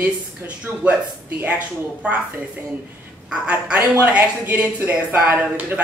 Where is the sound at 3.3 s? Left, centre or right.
Centre.